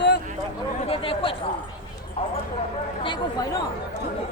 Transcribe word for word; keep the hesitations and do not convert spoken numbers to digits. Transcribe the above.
เดี๋ยวแต่กวด แต่กูข่อยเนาะ.